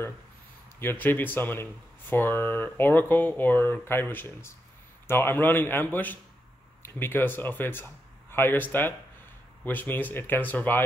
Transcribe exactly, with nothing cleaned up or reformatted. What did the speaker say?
Your tribute summoning for Oracle or Kairushins. Now I'm running Ambush because of its higher stat, which means it can survive.